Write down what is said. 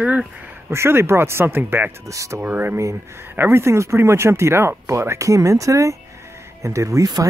I'm sure they brought something back to the store. I mean, everything was pretty much emptied out, but I came in today, and did we find